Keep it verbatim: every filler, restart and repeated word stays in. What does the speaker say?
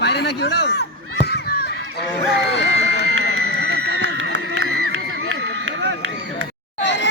বাইরে নাকি ওটাও?